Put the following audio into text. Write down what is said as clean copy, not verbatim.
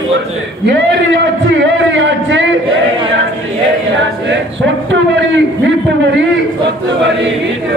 ஏறியாச்சு ஏறியாச்சு, சொத்து வரி வீட்டு வரி.